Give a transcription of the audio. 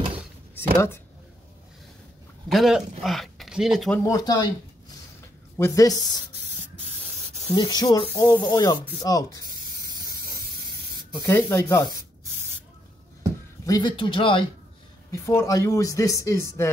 See that? I'm gonna clean it one more time with this to make sure all the oil is out. Okay, like that. Leave it to dry before I use this is the